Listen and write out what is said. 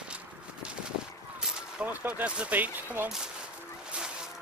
Come on, let's go down to the beach. Come on.